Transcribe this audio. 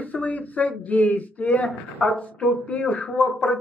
Описывается действие отступившего.